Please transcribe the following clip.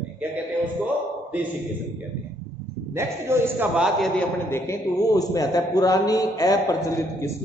हैं। क्या कहते हैं उसको? देसी किस्म कहते हैं। नेक्स्ट जो इसका बात यदि अपने देखें तो वो उसमें आता है पुरानी अप्रचलित किस्म।